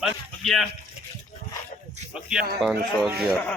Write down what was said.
11, 11. 511.